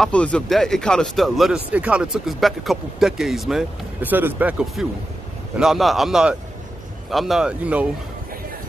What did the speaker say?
I feel as if that, it kind of let us, it kind of took us back a couple decades, man. It set us back a few. And I'm not, you know,